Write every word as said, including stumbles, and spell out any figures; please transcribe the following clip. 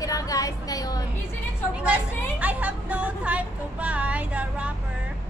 Sila guys ngayon. Isn't it surprising? Because I have no time to buy the wrapper.